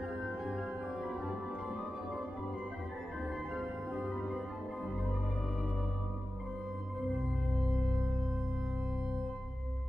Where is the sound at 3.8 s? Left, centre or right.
Centre.